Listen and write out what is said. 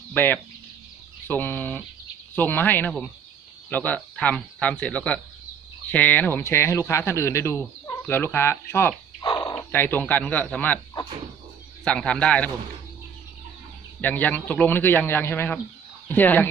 แบบ ส่งมาให้นะผม เราก็ทำเสร็จแล้วก็ แชร์นะผมแชร์ให้ลูกค้าท่านอื่นได้ดูเผื่อลูกค้าชอบใจตรงกันก็สามารถ สั่งทำได้นะผม ยังตกลงนี่คือยังใช่ไหมครับ ยัง